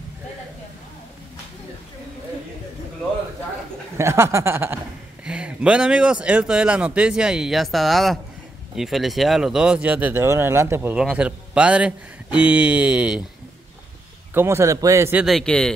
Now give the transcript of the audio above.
Bueno, amigos, esto es la noticia y ya está dada. Y felicidades a los dos, ya desde ahora en adelante pues van a ser padres. Y ¿cómo se le puede decir de que